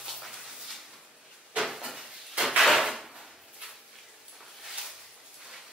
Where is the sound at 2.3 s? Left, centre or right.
Centre.